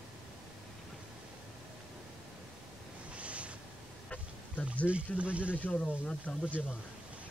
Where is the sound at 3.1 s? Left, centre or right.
Right.